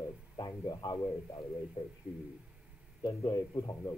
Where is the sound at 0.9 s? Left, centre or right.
Left.